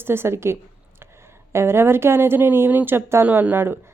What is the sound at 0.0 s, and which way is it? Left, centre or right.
Speech, right.